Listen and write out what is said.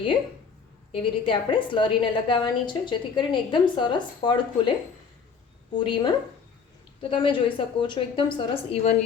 એવી રીતે આપણે સ્લરીને લગાવવાની છે, જેથી કરીને એકદમ સરસ પડ ખુલે પૂરીમાં. તો તમે જોઈ શકો છો, એકદમ સરસ ઇવનલી.